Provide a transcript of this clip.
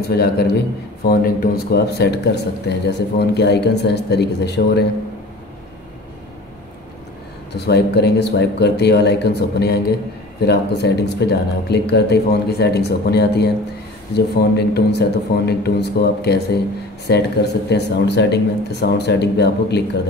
पे जाकर भी फ़ोन रिंगटोन्स को आप सेट कर सकते हैं। जैसे फ़ोन के आइकन्स हैं इस तरीके से शो हो रहे हैं, तो स्वाइप करेंगे, स्वाइप करते ही वाला आइकन्स ओपन ही आएंगे। फिर आपको सेटिंग्स पे जाना है, क्लिक करते ही फ़ोन की सेटिंग्स ओपन ही आती है। जो फ़ोन रिंगटोन्स है तो फ़ोन रिंगटोन्स को आप कैसे सेट कर सकते हैं साउंड सेटिंग में, तो साउंड सेटिंग पे आपको क्लिक कर देना।